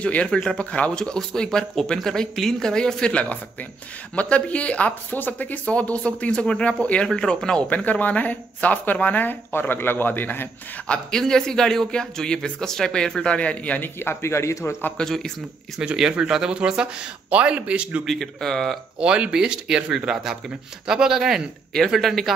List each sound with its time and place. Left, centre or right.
0.0 s speech: centre
0.7 s speech: left
7.7 s speech: left
10.9 s speech: centre
13.9 s speech: left
15.0 s speech: centre
15.8 s a man's voice: centre
18.0 s speech: centre
18.9 s speech: centre